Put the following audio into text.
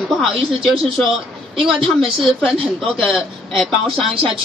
不好意思，就是说，因为他们是分很多个包商下去。